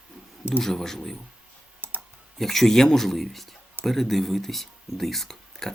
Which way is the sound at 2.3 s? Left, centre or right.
Centre.